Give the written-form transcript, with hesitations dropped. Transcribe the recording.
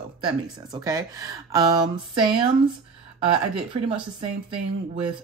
That makes sense, okay? Sam's, I did pretty much the same thing with